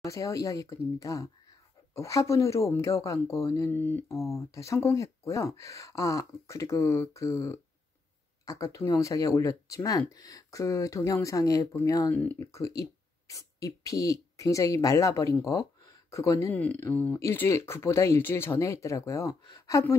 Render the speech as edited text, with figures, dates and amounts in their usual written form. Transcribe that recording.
안녕하세요. 이야기꾼입니다. 화분으로 옮겨간 거는 다 성공했고요. 아, 그리고 그 아까 동영상에 올렸지만 그 동영상에 보면 그 잎이 굉장히 말라버린 거, 그거는 일주일, 그보다 일주일 전에 했더라고요. 화분.